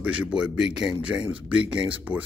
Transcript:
It's your boy Big Game James, Big Game Sports.